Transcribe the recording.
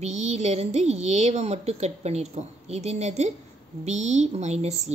பியிலிருந்து ஏவை மட்டும் கட் பண்ணியிருக்கோம். இது என்னது? B minus.